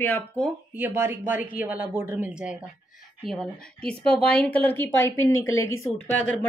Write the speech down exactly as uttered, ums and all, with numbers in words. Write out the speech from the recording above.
पे आपको ये बारीक बारीक ये वाला बॉर्डर मिल जाएगा, ये वाला। इस पर वाइन कलर की पाइपिंग निकलेगी सूट पे अगर।